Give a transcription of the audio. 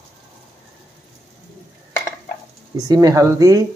इसी में हल्दी।